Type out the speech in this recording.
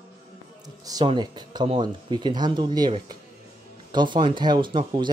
Sonic, come on, we can handle Lyric. Go find Tails, Knuckles,